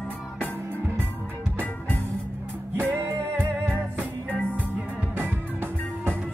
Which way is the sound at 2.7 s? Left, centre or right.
Right.